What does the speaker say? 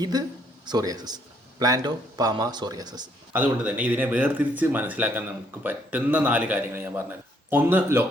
ഇത് psoriasis, പ്ലാന്റോ പാമ psoriasis. അതുകൊണ്ട് തന്നെ ഇതിനെ വേർതിരിച്ച് മനസ്സിലാക്കാൻ നമുക്ക് പറ്റുന്ന നാല് കാര്യങ്ങൾ ഞാൻ പറഞ്ഞത്. ഒന്ന്,